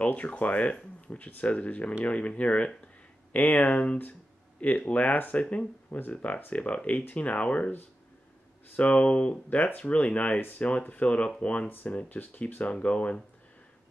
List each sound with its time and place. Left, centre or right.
0.0 s speech: left
5.9 s speech: left
6.5 s speech: left
8.7 s speech: left
12.7 s speech: left